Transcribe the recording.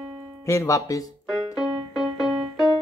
फिर वापस।